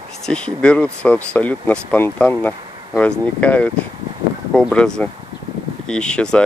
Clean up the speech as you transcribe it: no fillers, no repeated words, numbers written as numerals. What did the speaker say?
Стихи берутся абсолютно спонтанно, возникают как образы и исчезают.